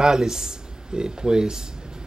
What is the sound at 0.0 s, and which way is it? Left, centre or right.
Speech, centre.